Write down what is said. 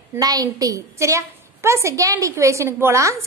90. சரியா? இப்போ செகண்ட் ஈக்குவேஷனுக்கு போகலாம்.